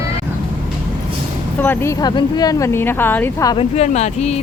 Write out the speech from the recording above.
สวัสดีค่ะเพื่อนๆวันนี้นะคะลิศพาเพื่อนๆมาที่